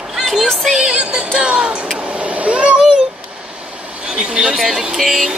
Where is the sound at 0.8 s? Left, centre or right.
Right.